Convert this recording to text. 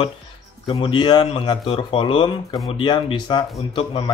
Kemudian mengatur volume, kemudian bisa untuk